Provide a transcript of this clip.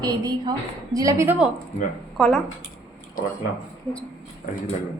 এই দিয়েই খাও। জিলাপি দেবো? না। কলা? কলা খেলাম, আর কিছু লাগবে না।